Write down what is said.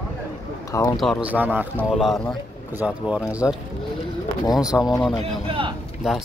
Qovun tarvuzlar narx-navolarni kuzatib boringizlar. 10 somondan ekan.